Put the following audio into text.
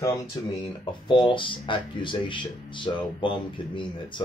Come to mean a false accusation. So bum could mean that.